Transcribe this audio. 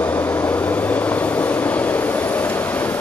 (no speech)